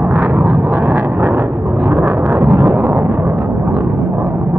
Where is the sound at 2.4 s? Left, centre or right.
Right.